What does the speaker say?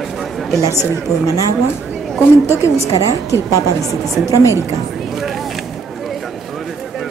El arzobispo de Managua comentó que buscará que el Papa visite Centroamérica.